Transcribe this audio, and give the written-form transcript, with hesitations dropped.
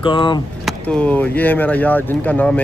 काम। तो ये है मेरा यार जिनका नाम है।